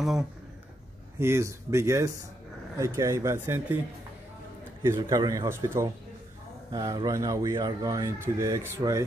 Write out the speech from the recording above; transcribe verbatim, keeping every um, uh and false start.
He is Big S, aka Bad Senti. He's recovering in hospital. Uh, right now we are going to the X-ray.